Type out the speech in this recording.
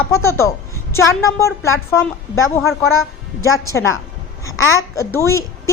আপাতত 4 নম্বর প্ল্যাটফর্ম ব্যবহার করা যাচ্ছে না। 1, 2,